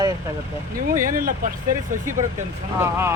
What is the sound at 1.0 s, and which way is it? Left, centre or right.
Speech, right.